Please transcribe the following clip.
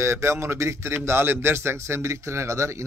Ben bunu biriktireyim de alayım dersen sen biriktirene kadar.